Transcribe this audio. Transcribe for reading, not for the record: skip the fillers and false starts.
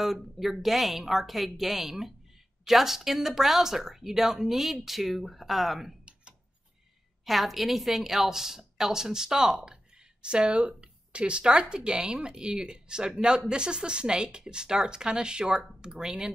Your game, arcade game, just in the browser. You don't need to have anything else installed. So to start the game, note this is the snake. It starts kind of short, green.